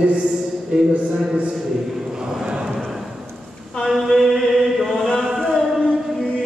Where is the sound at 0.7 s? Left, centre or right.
Right.